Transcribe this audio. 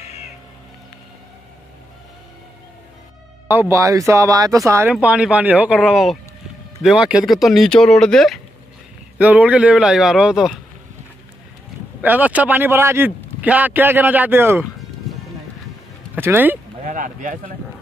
अब भाई साहब आए तो सारे में पानी पानी हो कर रहा हो। देखो खेत के तो नीचे रोड दे, इधर रोड के लेवल आई बार हो तो ऐसा अच्छा पानी भरा जी। क्या क्या कहना चाहते हो? अच्छा नहीं। मजा डाल दिया इसने।